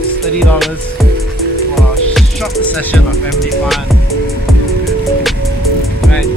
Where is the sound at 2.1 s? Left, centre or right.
Centre.